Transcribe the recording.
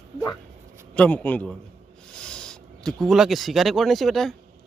চ, মুখ নিয়ে দেবো। তুই কুকুলাকে শিকারে করে নিয়েছি বেটা।